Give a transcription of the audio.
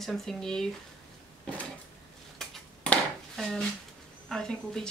Something new. I think will be